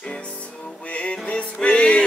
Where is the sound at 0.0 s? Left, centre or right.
Left.